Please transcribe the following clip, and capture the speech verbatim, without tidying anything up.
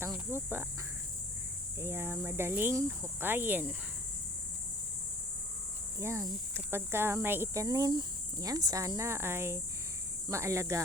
Ang lupa. Kaya madaling hukayin. Yan, kapag ka may itanim, yan, sana ay maalaga.